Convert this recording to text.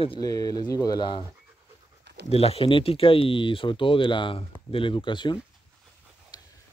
Les digo, de la genética y sobre todo de la educación.